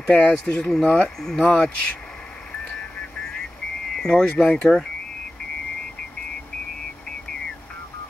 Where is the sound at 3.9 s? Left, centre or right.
Centre.